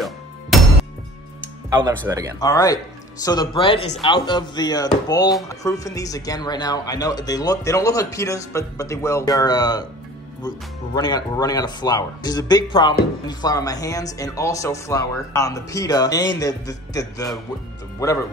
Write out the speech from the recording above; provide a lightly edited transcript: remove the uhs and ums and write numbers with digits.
I'll never say that again. All right. So the bread is out of the bowl. I'm proofing these again right now. I know they don't look like pitas, but they will. We are we're running out of flour. This is a big problem. I need flour on my hands and also flour on the pita and the whatever.